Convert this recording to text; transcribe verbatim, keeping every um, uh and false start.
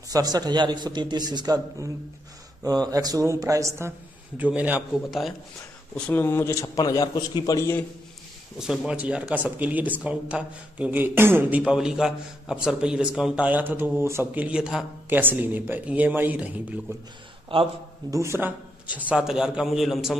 सड़सठ हज़ार एक सौ तैंतीस इसका ex showroom price था जो मैंने आपको बताया। उसमें मुझे छप्पन हज़ार कुछ की पड़ी है। उसमें पाँच हज़ार का सबके लिए डिस्काउंट था, क्योंकि दीपावली का अवसर पर ये डिस्काउंट आया था तो वो सबके लिए था, कैश लेने पर, E M I नहीं बिल्कुल। अब दूसरा छः सात हज़ार का मुझे लमसम।